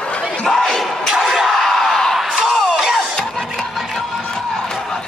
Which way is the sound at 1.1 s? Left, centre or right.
Centre.